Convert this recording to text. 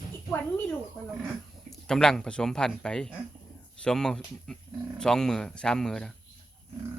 อีอ้วนมีลูกบ่ลูก กำลังผสมพันธุ์ไป สมมา 2 มื้อ 3 มื้อแล้ว